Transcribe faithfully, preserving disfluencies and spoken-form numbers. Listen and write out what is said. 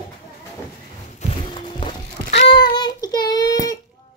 I.